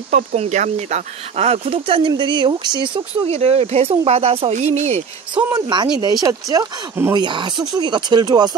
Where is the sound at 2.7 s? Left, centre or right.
Right.